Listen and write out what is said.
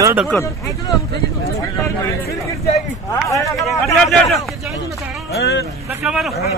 ढक्कन। धक्का मारो।